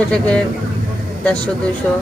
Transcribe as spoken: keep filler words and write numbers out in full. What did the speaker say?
এটাকে দেড়শো দুইশো।